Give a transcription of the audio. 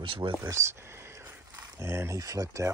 Was with us, and he flipped out.